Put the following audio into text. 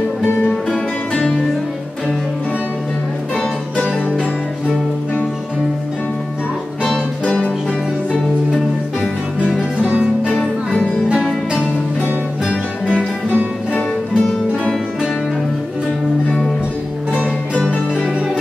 (no speech)